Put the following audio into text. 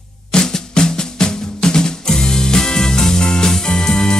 (no speech)